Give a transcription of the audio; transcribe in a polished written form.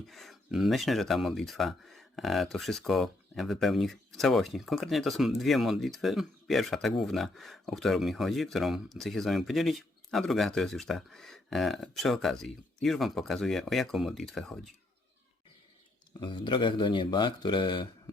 Myślę, że ta modlitwa to wszystko wypełni w całości. Konkretnie to są dwie modlitwy. Pierwsza, ta główna, o którą mi chodzi, którą chcę się z wami podzielić, a druga to jest już ta przy okazji. Już wam pokazuję, o jaką modlitwę chodzi. W drogach do nieba, które